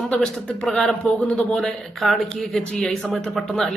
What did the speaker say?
ഇഷ്ടത്തിന് പ്രകാരം പോകുന്നത് പോലെ കാണിക്കുകയൊക്കെ ചെയ്യുക. ഈ സമയത്ത് പെട്ടെന്ന്.